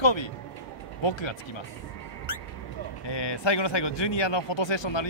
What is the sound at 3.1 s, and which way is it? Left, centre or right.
Speech, left.